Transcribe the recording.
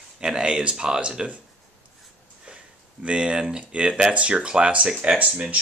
and A is positive, then that's your classic exponential.